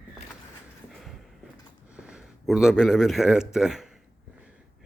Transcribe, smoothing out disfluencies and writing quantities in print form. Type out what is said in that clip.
Burada belə bir həyətdə.